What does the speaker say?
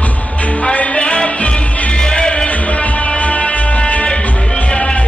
I love to see her smile.